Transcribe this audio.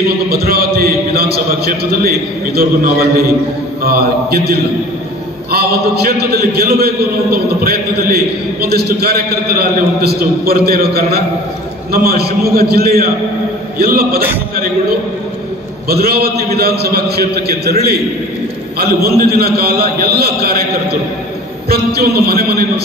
ಒಂದು ಭದ್ರಾವತಿ ವಿಧಾನಸಭಾ ಕ್ಷೇತ್ರದಲ್ಲಿ ಇದುವರೆಗೂ ನಾವಲ್ಲಿ ಗೆದ್ದಿಲ್ಲ. ಆ ಒಂದು ಕ್ಷೇತ್ರದಲ್ಲಿ ಗೆಲ್ಲಬೇಕು ಅನ್ನುವಂಥ ಒಂದು ಪ್ರಯತ್ನದಲ್ಲಿ ಒಂದಿಷ್ಟು ಕಾರ್ಯಕರ್ತರ ಅಲ್ಲಿ ಒಂದಿಷ್ಟು ಕೊರತೆ ಇರೋ ಕಾರಣ ನಮ್ಮ ಶಿವಮೊಗ್ಗ ಜಿಲ್ಲೆಯ ಎಲ್ಲ ಪದಾಧಿಕಾರಿಗಳು ಭದ್ರಾವತಿ ವಿಧಾನಸಭಾ ಕ್ಷೇತ್ರಕ್ಕೆ ತೆರಳಿ ಅಲ್ಲಿ ಒಂದು ದಿನ ಕಾಲ ಎಲ್ಲ ಕಾರ್ಯಕರ್ತರು ಪ್ರತಿಯೊಂದು ಮನೆ ಮನೆಯೂ.